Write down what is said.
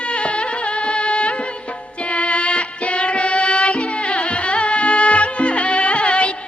จะเจริญ